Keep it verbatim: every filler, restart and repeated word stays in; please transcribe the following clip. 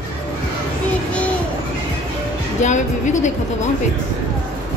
जहाँ पे बीबी को देखा था वहाँ पे।